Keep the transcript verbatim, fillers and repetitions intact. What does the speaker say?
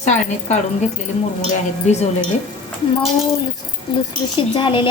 चाळणीत काढून घेतलेले मुरमुरे आहेत भिजवलेले. मऊ लुस- लुसलुशीत झालेले.